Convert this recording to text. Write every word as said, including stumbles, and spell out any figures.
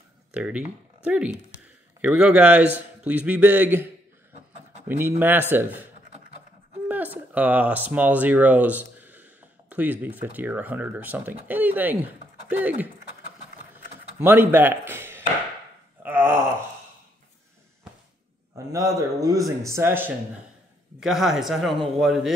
thirty, thirty. Here we go, guys. Please be big. We need massive. Massive. Ah, oh, small zeros. Please be fifty or a hundred or something. Anything big. Money back. Ah, oh, another losing session. Guys, I don't know what it is.